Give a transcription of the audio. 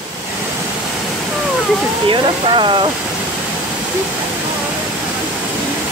Oh, this is beautiful.